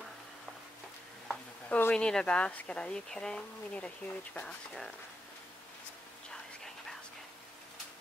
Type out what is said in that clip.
Oh, we need a basket. Are you kidding? We need a huge basket. Charlie's getting a basket.